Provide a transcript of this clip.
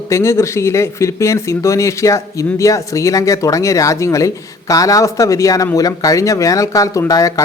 തെങ്ങ് കൃഷിയിലെ Philippines, Indonesia, India, Sri Lanka തുടങ്ങിയ രാജ്യങ്ങളിൽ കാലാവസ്ഥാ വ്യതിയാനം മൂലം കഴിഞ്ഞ വേനൽക്കാലത്തുണ്ടായ